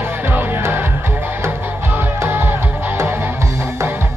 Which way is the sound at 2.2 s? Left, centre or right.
Right.